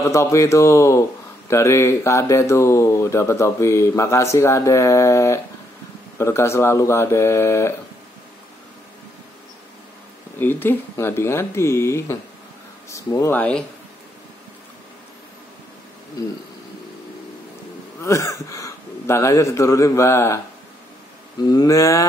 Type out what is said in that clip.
Topi itu dari Kade tuh, dapat topi. Makasih Kade. Berkah selalu Kade. Ini ngadi-ngadi. Mulai. Tangannya diturunin, Mbak. Nah.